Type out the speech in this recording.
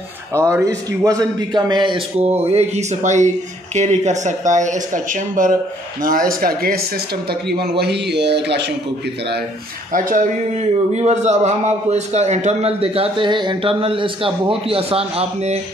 और इसकी वज़न भी कम है, इसको एक ही सिपाही कैरी कर सकता है। इसका चैम्बर, इसका गैस सिस्टम तकरीबन वही क्लाशनिकोव की तरह है। अच्छा व्यूअर्स, अब हम आपको इसका इंटरनल दिखाते हैं। इंटरनल इसका बहुत ही आसान, आपने।